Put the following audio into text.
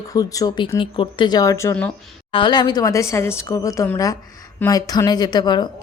খুঁজছো পিকনিক করতে যাওয়ার জন্য, তাহলে আমি তোমাদের সাজেস্ট করব তোমরা মাইথনে যেতে পারো।